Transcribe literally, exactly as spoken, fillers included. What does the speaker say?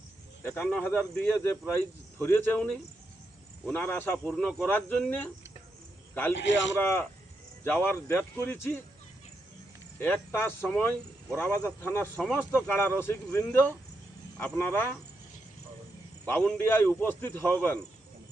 একান্ন হাজার দিয়ে যে প্রাইজ ধরিয়েছে উনি, ওনার আশা পূর্ণ করার জন্যে কালকে আমরা যাওয়ার ডেট করেছি। একটার সময় বরাবাজার থানার সমস্ত কাড়া রসিক বৃন্দ আপনারা বাউন্ডিয়ায় উপস্থিত হবেন।